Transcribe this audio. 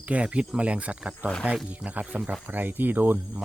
แก้พิษแมลงสัตว์กัดต่อยได้อีกนะครับสำหรับใครที่โดน